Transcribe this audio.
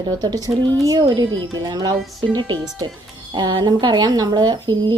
തൊട്ട് ചെറിയ ഒരു രീതിയിൽ നമ്മൾ ആ ഉപ്പിന്റെ ടേസ്റ്റ് നമുക്കറിയാം. നമ്മൾ ഫില്ല്.